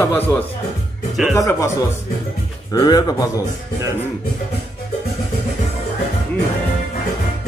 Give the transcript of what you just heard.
Pepper sauce. Look at pepper sauce. Real pepper sauce. Yes.